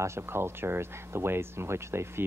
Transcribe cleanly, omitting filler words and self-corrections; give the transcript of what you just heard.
Of cultures, the ways in which they fuse.